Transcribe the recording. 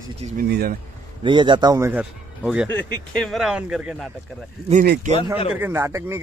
किसी चीज में नहीं जाना। भैया जाता हूँ मैं घर, हो गया। कैमरा ऑन करके नाटक कर रहा है। नहीं, कैमरा ऑन करके नाटक नहीं।